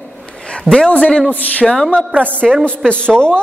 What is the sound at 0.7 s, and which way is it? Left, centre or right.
A woman's voice, centre.